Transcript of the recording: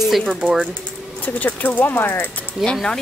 Super bored. Took a trip to Walmart. Yeah. And not